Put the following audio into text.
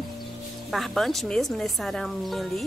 Barbante mesmo nesse araminho ali.